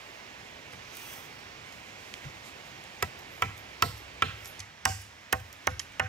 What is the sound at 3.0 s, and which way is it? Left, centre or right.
Tick-tock, centre.